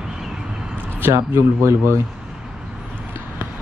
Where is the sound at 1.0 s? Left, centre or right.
Right.